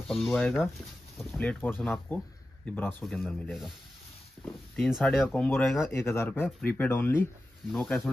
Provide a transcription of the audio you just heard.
पल्लू आएगा और plate portion आपको ये ब्रासो के अंदर मिलेगा। 3 साड़ी का कॉम्बो रहेगा, 1000 रुपये, prepaid only, no cash on.